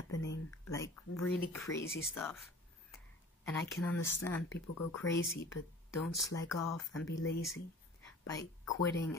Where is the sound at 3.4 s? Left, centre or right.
Centre.